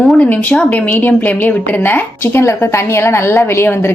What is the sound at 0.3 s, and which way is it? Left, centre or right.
A woman's voice, left.